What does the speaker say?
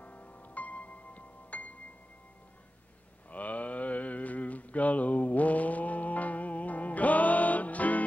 I've got a walk. Got to.